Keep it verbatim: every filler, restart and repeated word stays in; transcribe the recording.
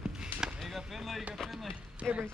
Hey, you got Finley, you got Finley. Hey, Bryce.